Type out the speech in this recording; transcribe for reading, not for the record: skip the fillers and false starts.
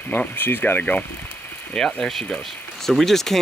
Well, she's got to go. Yeah, there she goes. So we just came